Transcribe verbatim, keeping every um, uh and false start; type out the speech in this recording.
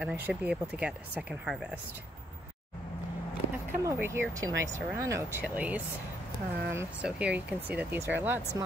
And I should be able to get a second harvest. I've come over here to my Serrano chilies. Um, so here you can see that these are a lot smaller.